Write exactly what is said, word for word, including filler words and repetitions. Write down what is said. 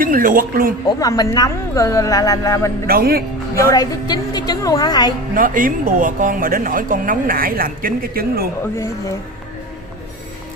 Trứng luộc luôn. Ủa mà mình nóng rồi là là là mình Đúng. Vô đây cái chín cái trứng luôn hả thầy? Nó yếm bùa con mà đến nỗi con nóng nảy làm chín cái trứng luôn. Ôi ghê thiệt.